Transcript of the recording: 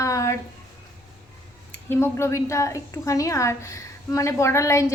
আর হিমোগ্লোবিনটা একটুখানি আর মানে border line.